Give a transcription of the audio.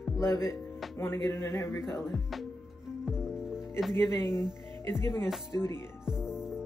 Love it. Want to get it in every color. It's giving a studious.